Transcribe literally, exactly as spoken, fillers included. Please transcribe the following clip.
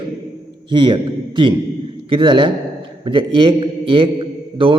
ही एक, तीन. किती झाल्या? म्हणजे एक, एक, दोन.